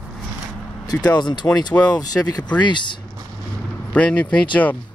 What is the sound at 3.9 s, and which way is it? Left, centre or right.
Speech, centre.